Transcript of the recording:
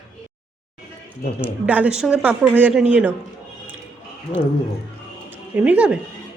ডালের সঙ্গে পাঁপড় ভাজাটা নিয়ে নাও। এমনি খাবে?